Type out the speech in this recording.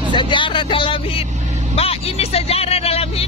Sejarah dalam hidup. Mbak, ini sejarah dalam hidup.